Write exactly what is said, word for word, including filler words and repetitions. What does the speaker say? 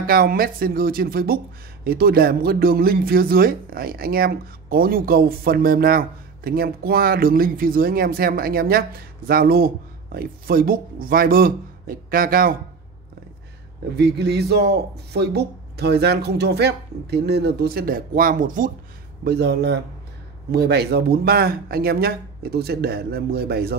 Kakao Messenger trên Facebook. Thì tôi để một cái đường link phía dưới. Đấy, anh em có nhu cầu phần mềm nào thì anh em qua đường link phía dưới anh em xem anh em nhé. Zalo, Facebook, Viber, Kakao. Vì cái lý do Facebook thời gian không cho phép thế nên là tôi sẽ để qua một phút. Bây giờ là mười bảy giờ bốn mươi ba anh em nhé. Thì tôi sẽ để là mười bảy giờ.